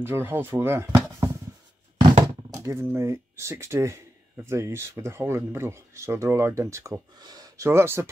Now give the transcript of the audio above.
Drill a hole through there, giving me 60 of these with a hole in the middle, so they're all identical. So that's the